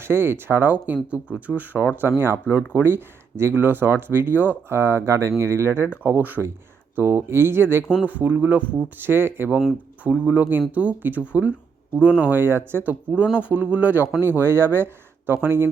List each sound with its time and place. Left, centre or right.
0.0 s speech: right
2.0 s speech: right